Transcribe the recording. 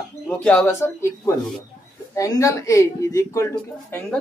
वो क्या होगा सर, इक्वल होगा। तो angle A is equal to क्या, एंगल।